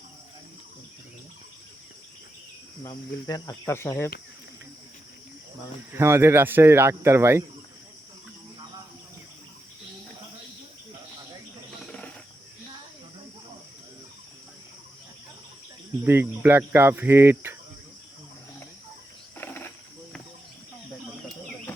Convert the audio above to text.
নাম বলতেন আক্তার সাহেব। আমাদের রাজশাহীর আক্তার ভাই। Big black carp hit.